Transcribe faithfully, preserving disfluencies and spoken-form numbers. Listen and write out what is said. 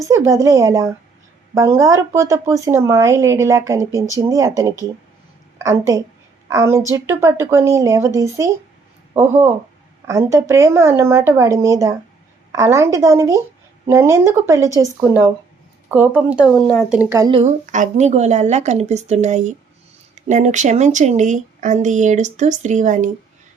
వదిలేయాలా? బంగారు పూత పూసిన మాయలేడిలా కనిపించింది అతనికి. అంతే, ఆమె జుట్టు పట్టుకొని లేవదీసి, ఓహో అంత ప్రేమ అన్నమాట వాడి మీద. అలాంటి దానివి నన్నెందుకు పెళ్లి చేసుకున్నావు? కోపంతో ఉన్న అతని కళ్ళు అగ్నిగోళాల్లా కనిపిస్తున్నాయి. నన్ను క్షమించండి అంది ఏడుస్తూ శ్రీవాణి.